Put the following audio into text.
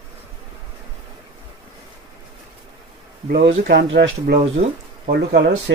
Blouse contrast blouse, పళ్ళు colour.